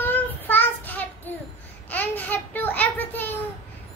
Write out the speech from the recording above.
First have to and have to everything.